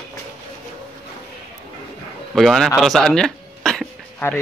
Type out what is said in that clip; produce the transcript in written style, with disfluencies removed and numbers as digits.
Bagaimana perasaannya? Hari